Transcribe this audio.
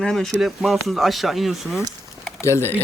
Hemen şöyle mouse'unuzu aşağı iniyorsunuz. Geldi.